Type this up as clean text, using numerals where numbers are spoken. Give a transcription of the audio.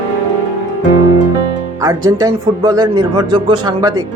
Argentine ফুটবলের নির্ভরযোগ্য সাংবাদিক।